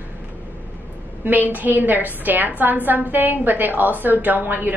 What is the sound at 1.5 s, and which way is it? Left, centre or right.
A woman's voice, right.